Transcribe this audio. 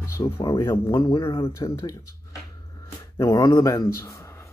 So far, we have one winner out of 10 tickets. And we're on to the Benz.